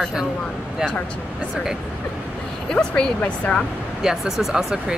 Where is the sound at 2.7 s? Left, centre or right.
Centre.